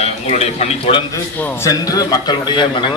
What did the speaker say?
உங்களுடைய பணி தொடர்ந்து சென்று மக்களுடைய.